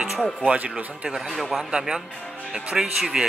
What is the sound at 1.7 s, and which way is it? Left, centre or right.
Speech, centre.